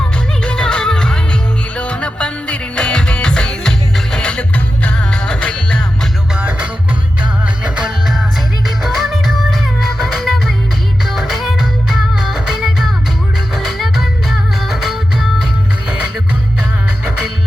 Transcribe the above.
మునిగినాను. ఆ నింగిలోన పందిరినే వేసి నిన్ను ఏలుకుంటా పిల్ల, మనువాడుకుంటానే పొల్ల. చెరిగిపోని నూరేళ్ల బంధమై నీతో నేనుంటా పిలగా, మూడు ముళ్ళ బంధమవుతా. నిన్ను ఏలుకుంటానే పిల్ల.